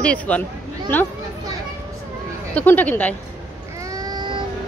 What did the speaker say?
This one, no? তো কোনটা কিনতায়?